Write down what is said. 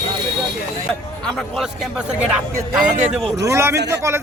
আমরা কলেজ ক্যাম্পাসের গেট আটকে তালা দিয়ে দেবো। রুহুল আমিন তো কলেজ।